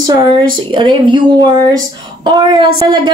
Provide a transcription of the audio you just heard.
Reviewers, or talaga.